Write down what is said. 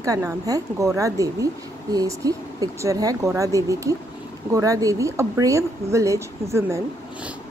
का नाम है गौरा देवी। ये इसकी पिक्चर है गौरा देवी की। Gaura Devi, a brave village woman.